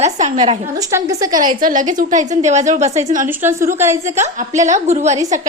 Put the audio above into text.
सांगणार आहे. अनुष्ठान कसं करायचं? लगेच उठायचं आणि देवाजवळ बसायचं आणि अनुष्ठान सुरू करायचं का? आपल्याला गुरुवारी सकाळी.